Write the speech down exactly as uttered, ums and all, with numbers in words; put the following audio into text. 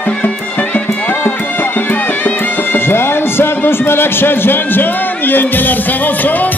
Can Serduş Melekşe, can can yengeler sağ olsun.